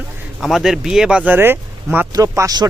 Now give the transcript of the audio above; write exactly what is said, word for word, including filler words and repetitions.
আমাদের বিয়ে বাজারে মাত্র পাঁচশো।